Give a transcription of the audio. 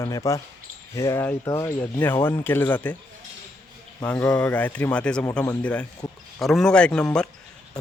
आणि पहा, हे इथं यज्ञ हवन केले जाते. मागं गायत्री मातेचं मोठं मंदिर आहे. खूप करमणूक आहे, एक नंबर.